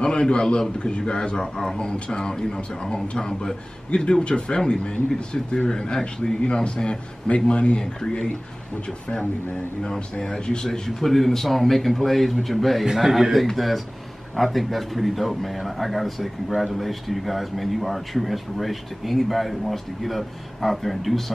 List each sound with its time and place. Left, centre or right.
0.0 s speech: left
10.2 s speech: centre